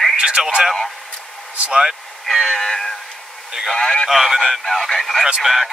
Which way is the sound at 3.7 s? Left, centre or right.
Centre.